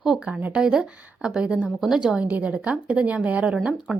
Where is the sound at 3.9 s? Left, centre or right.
Centre.